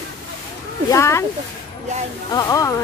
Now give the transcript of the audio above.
Yan? Yan. Oo.